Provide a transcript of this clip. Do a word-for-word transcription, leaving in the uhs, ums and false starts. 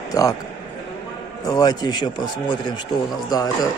Так, давайте еще посмотрим, что у нас. Да, это.